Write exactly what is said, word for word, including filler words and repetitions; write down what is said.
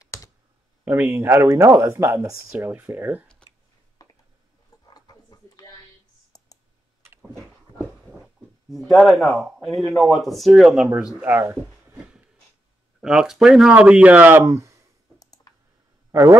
I mean, how do we know? That's not necessarily fair. This is the Giants. That I know. I need to know what the serial numbers are. I'll explain how the... Um, all right,